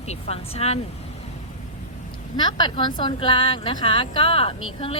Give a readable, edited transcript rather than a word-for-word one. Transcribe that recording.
Multifunction หน้าปัดคอนโซลกลางนะคะ ก็มีเครื่องเล่น